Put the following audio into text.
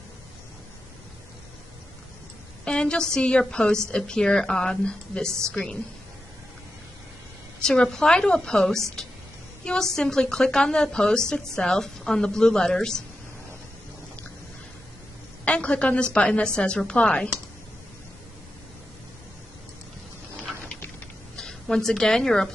And you'll see your post appear on this screen. To reply to a post, you will simply click on the post itself on the blue letters and click on this button that says Reply. Once again, your